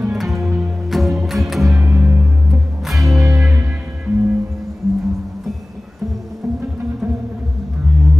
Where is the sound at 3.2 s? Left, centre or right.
Right.